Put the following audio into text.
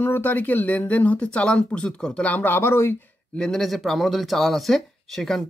15 তারিখের লেনদেন হতে চালান প্রস্তুত করো। তাহলে আমরা আবার ওই লেনদেনের যে প্রামাণ্য দলিল চালান আছে সেখান